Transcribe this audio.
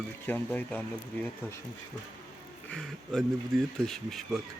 Dükkandaydı, anne buraya taşımış bak. Anne buraya taşımış bak.